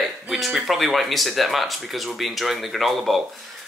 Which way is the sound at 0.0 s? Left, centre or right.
Centre.